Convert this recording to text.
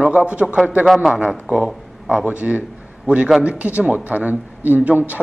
언어가 부족할 때가 많았고 아버지, 우리가 느끼지 못하는 인종차별.